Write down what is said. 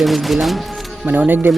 Damage দিলাম, মানে অনেক ড্যামেজ।